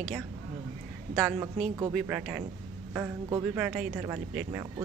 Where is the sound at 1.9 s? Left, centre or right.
Centre.